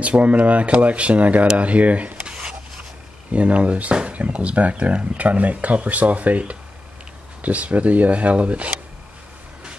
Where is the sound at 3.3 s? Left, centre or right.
Right.